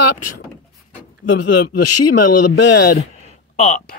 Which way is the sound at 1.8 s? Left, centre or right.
Left.